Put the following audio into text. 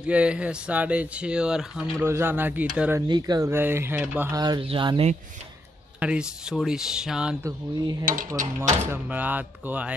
गए हैं 6:30 और हम रोज़ाना की तरह निकल गए हैं बाहर जाने। बारिश थोड़ी शांत हुई है पर मौसम रात को आए।